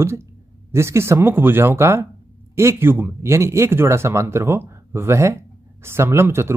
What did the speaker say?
जिसकी सम्मुख भुजाओं का एक युग्म यानी एक जोड़ा समांतर हो वह समलंब